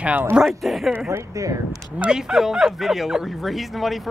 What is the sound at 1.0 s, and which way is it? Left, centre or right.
Speech, right.